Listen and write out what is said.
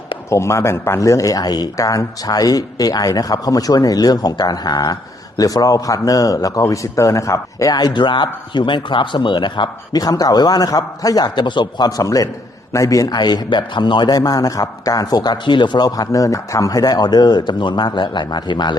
ผมมาแบ่งปันเรื่อง AI การใช้ AI นะครับเข้ามาช่วยในเรื่องของการหา referral partner แล้วก็ visitor นะครับ AI draft human craft เสมอนะครับ มีคำกล่าวไว้ว่านะครับ ถ้าอยากจะประสบความสำเร็จใน BNI แบบทำน้อยได้มากนะครับ การโฟกัสที่ referral partner เนี่ยทำให้ได้ออเดอร์จำนวนมากและไหลมาเทมาเลย